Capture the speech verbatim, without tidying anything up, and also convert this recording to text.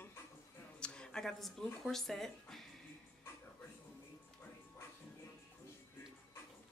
I got this blue corset.